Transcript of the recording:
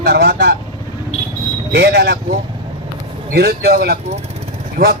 తర్వాత పేదలకు, నిరుద్యోగులకు, యువ.